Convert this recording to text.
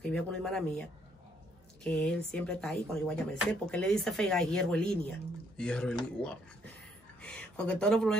Que vivía con una hermana mía, que él siempre está ahí cuando yo vaya a Merced, porque él le dice Fega hierro en línea. Hierro en línea, wow. Porque todos los problemas.